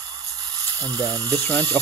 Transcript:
And then this wrench.